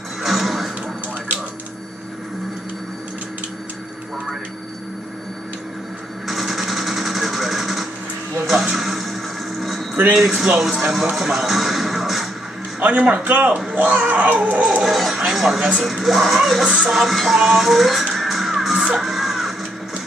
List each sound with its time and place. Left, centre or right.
0.2 s music: centre
6.2 s sewing machine: centre
8.7 s music: centre
10.1 s speech: centre
12.8 s baby cry: right
14.8 s music: centre
15.3 s a woman's voice: centre
15.8 s music: centre